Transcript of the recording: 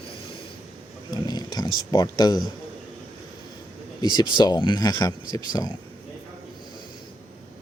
อันนี้ Transporter ปี 12 นะครับ 12